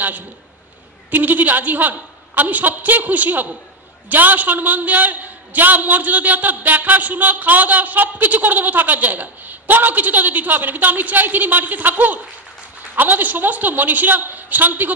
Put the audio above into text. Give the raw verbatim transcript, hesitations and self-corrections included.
আসবো। তিনি যদি রাজি হন আমি সবচেয়ে খুশি হব। যা সম্মান দেওয়ার, যা মর্যাদা দেওয়ার, তার দেখাশোনা, খাওয়া দাওয়া সব কিছু করে দেবো, থাকার জায়গা, কোনো কিছু তাদের দিতে হবে না। কিন্তু আমি চাই তিনি মাটিতে থাকুন। আমাদের সমস্ত মনীষীরা শান্তি।